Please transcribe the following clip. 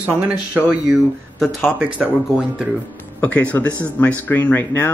So I'm gonna show you the topics that we're going through. Okay, so this is my screen right now.